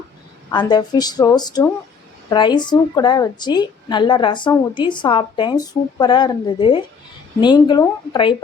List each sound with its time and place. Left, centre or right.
0.5 s a woman's voice: centre